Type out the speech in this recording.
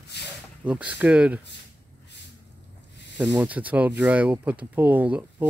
Looks good. Then once it's all dry, we'll put the pool